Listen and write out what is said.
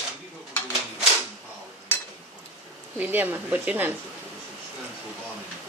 Benito Mussolini assumed power in 1922. วิลเลียมอ่ะบดอยู่นั่น Concept of a substantial bombing.